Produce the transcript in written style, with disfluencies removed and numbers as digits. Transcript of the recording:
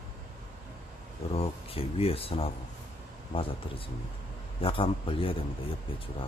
이렇게 위에 선하고 맞아 떨어집니다. 약간 벌려야 됩니다. 옆에 줄하고.